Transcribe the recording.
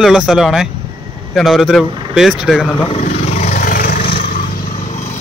ഉള്ള സ്ഥലമാണേ. ഇതുണ്ടോ ഓരോരുത്തർ പേസ്റ്റ് ഇട്ടേക്കുന്നുണ്ടോ.